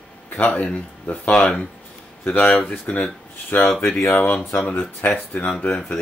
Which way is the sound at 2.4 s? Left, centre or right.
Left.